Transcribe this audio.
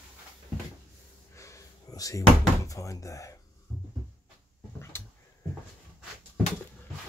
We'll see what we can find there.